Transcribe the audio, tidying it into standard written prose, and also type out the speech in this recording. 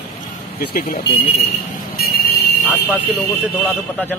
किसके खिलाफ देंगे? आसपास के लोगों से थोड़ा सा पता चला।